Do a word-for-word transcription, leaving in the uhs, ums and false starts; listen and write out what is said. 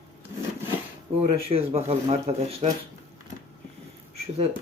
Uğraşıyoruz bakalım arkadaşlar. Şu da.